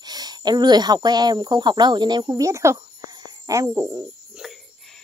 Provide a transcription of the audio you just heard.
Em lười học, các em không học đâu cho nên em không biết đâu. Em cũng.